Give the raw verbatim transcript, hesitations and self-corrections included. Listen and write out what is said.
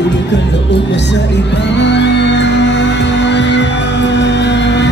Hulog ang loob mo sa iba.